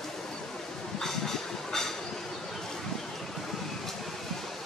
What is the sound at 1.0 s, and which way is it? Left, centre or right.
Vehicle, centre.